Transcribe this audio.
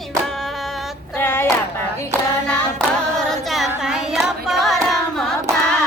વાત. આપા ગીગાના પરચા કાંઈ અપરમ.